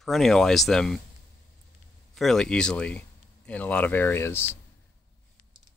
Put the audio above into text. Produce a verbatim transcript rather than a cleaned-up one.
perennialize them fairly easily in a lot of areas.